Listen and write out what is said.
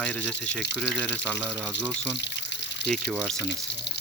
Ayrıca teşekkür ederiz. Allah razı olsun. İyi ki varsınız.